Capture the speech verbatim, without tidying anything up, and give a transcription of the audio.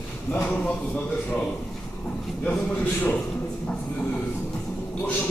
На громаду, на державу. Я думаю, що е, то, що